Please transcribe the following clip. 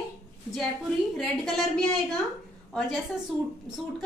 जयपुरी red colour में आएगा और जैसा सूट का।